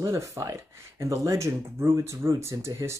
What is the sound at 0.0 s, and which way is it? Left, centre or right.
Speech, right.